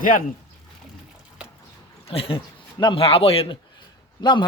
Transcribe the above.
แทน นำหาบ่เห็น นำ